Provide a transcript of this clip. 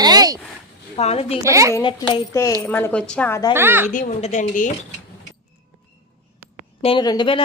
పాల దిగుబడి లేనట్లయితే మనకు వచ్చే ఆదాయం ఏది ఉండదండి. నేను 2000.